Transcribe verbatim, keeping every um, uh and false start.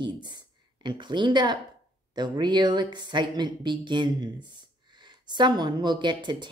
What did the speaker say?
And cleaned up, the real excitement begins. Someone will get to